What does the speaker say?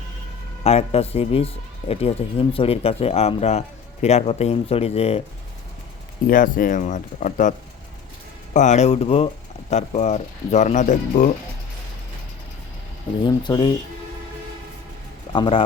আর একটা sea beach, এটি হচ্ছে হিমছড়ির কাছে। আমরা ফেরার পথে হিমছড়ি যে ইয়ে আছে আমার, অর্থাৎ পাহাড়ে উঠবো, তারপর ঝর্ণা দেখবো। হিমছড়ি আমরা।